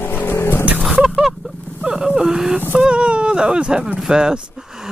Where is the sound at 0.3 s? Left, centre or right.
Left.